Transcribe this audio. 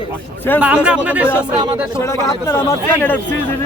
আমরা আপনাদের সেটাকে আপনারা মারছেন, এটা।